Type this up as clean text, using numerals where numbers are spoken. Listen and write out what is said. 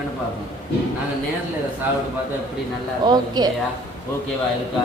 பார்ப்போம். நாங்கள் நேரில் இதை சாப்பிட்டு பார்த்தா எப்படி நல்லா இருக்கா இல்லையா, ஓகேவா இருக்கா.